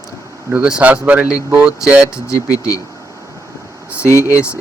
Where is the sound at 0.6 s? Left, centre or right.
Centre.